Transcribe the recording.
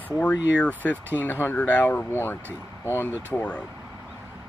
4-year, 1,500 hour warranty on the Toro.